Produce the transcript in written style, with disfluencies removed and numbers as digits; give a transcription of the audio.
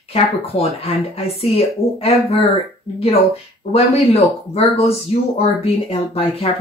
Capricorn. And I see whoever, you know, when we look, Virgos, you are being helped by